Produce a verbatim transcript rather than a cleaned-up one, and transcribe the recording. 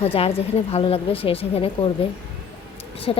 যার যেখানে ভালো লাগবে সে সেখানে করবে। সেটা।